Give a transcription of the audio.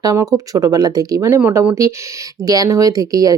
আমার খুব ছোটোবেলা থেকেই, মানে মোটামুটি জ্ঞান হয়ে থেকেই আর।